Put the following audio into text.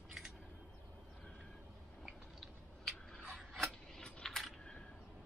(no speech)